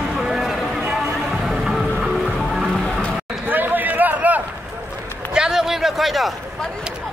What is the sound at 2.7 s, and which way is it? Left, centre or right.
Music, centre.